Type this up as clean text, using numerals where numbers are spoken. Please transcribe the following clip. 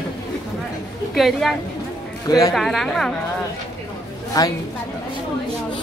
Cười đi anh. Cười tả nắng nào. Anh.